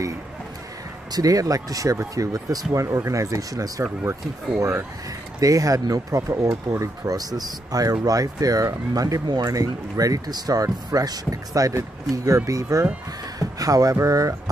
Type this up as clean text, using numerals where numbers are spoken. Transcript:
Today I'd like to share with you with this one organization I started working for. They had no proper onboarding process. I arrived there Monday morning, ready to start, fresh, excited, eager beaver. However,